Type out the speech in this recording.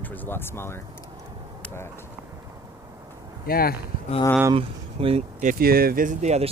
Was a lot smaller. But yeah, if you visit the other